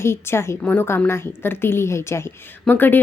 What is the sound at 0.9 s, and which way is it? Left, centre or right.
A woman's voice, left.